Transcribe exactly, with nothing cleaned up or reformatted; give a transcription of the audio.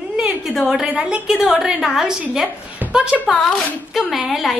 എനിക്ക് ഇത് ഓർഡർ ചെയ്ത്, അല്ലെങ്കിൽ ഇത് ഓർഡർ ചെയ്യേണ്ട ആവശ്യമില്ല. പക്ഷെ പാവം മിക്ക മേലായി.